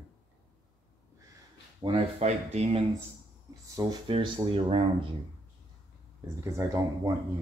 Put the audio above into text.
When I fight demons so fiercely around you, it's because I don't want you.